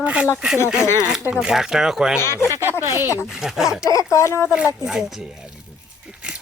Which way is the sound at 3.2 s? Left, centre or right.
Centre.